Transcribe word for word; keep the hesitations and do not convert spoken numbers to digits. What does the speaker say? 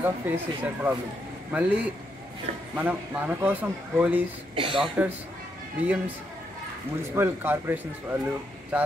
Face చేశారు problem. మళ్ళీ మనం మన కోసం police, doctors, B M C, municipal corporations వాళ్ళు చాలా.